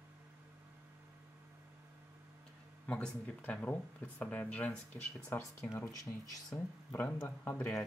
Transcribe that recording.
Магазин VIPTime.ru представляет женские швейцарские наручные часы бренда Adriatic.